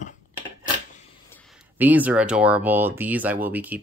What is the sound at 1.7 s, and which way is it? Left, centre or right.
Speech, centre.